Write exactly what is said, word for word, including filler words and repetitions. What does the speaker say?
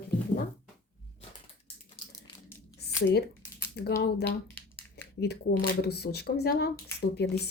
Потрібна. Сир гауда від Кома брусочком взяла сто п'ятдесят.